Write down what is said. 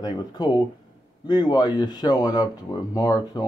Everything was cool. Meanwhile, you're showing up with marks